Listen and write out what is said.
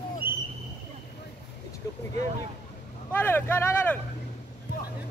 De campo ninguém é amigo. Olha, caralho, caralho.